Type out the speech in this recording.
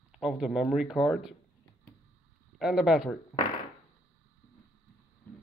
Of the memory card and the battery.